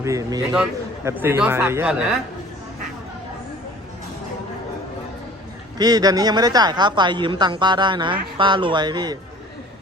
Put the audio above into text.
พี่มี FC มาเยอะแยะเลย พี่เดือนนี้ยังไม่ได้จ่ายค่าไฟยืมตังค์ป้าได้นะ ป้ารวยพี่